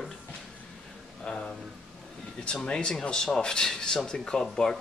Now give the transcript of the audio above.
It's amazing how soft something called bark.